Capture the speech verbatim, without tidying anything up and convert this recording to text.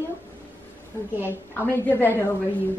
Okay, I'll make the bed over you.